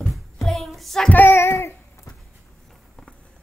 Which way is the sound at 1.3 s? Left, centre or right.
Left.